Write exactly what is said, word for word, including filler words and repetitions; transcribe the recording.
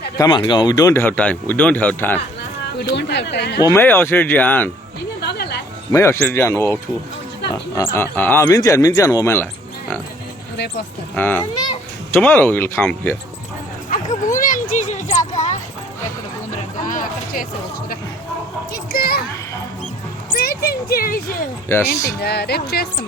Come on, come on. We don't have time. We don't have time. We don't have time. 我没有时间，明天早点来。没有时间，我出。啊啊啊啊啊！明天，明天我们来。啊 రేపు వస్తారు. 啊，Tomorrow we will come here. అక్కడ భూమి చేసే ఎక్కడ భూమి రంగు ఆ, అక్కడ చేసేవచ్చు రా. ఇక్కడ పెయింటింగ్ చేసే. Yes. Painting రేపు చేస్తాం.